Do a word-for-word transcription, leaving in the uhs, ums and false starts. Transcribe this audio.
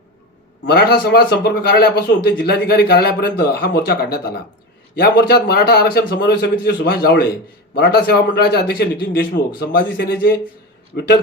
मराठा समाज संपर्क कार्यालयापासून ते जिल्हाधिकारी कार्यालयापर्यंत हा मोर्चा काढण्यात आला. या मोर्चात मराठा आरक्षण समन्वय समितीचे सुभाष जावळे, मराठा सेवा मंडळाचे अध्यक्ष नितीन देशमुख, संभाजी सेनेचे विठ्ठल.